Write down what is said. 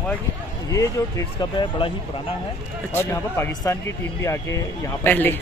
ये जो trades cup है बड़ा ही पुराना है। और यहाँ पर पाकिस्तान की टीम भी आके यहाँ पर पहले।